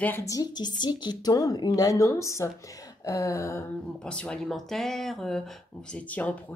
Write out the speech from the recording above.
Verdict ici qui tombe, une annonce, une pension alimentaire, vous étiez en